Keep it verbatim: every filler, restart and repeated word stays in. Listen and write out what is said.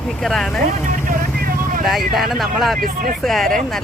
നിക്കറാണ്. ദാ ഇതാണ് നമ്മളെ ബിസിനസ്സുകാരൻ.